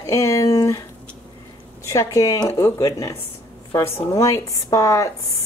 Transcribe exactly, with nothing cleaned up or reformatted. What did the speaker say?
In, checking, oh goodness, for some light spots.